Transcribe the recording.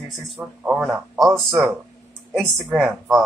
64 over now. Also, Instagram, follow.